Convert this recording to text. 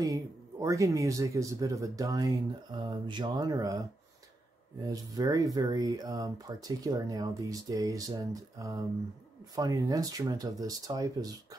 Organ music is a bit of a dying genre. It's very, very particular now these days, and finding an instrument of this type is